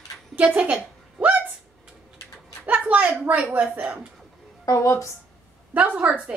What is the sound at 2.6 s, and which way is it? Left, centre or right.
Speech, right.